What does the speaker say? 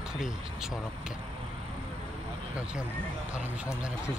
풀이 초록게. 지금 바람이 조금 전에 불.